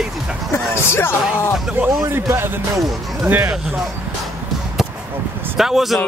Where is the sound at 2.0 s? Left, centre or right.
Right.